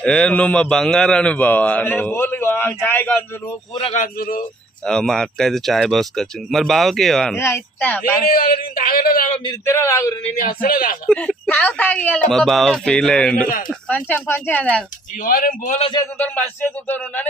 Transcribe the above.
ఏ నువ్వు మా బంగారాన్ని బావా నువ్వు. బోలు చాయ్ గంజులు, కూర గంజులు. మా అక్క అయితే చాయ్ బాస్కి వచ్చింది. మరి బావకి ఇవ్వా? ఇక ఇస్తా. నేనే కాదు, నేను తాగనే తాగా, మీరు ఇద్దరే తాగురు, నేను అసలే తాగా. తాగు తాగు ఇవాళ. మా బావ ఫీల్ అయ్యిండు. కొంచెం కొంచెం తాగు. ఈ వారం బోల చేతులతో మస్తు చేతులతో ఉన్నాను.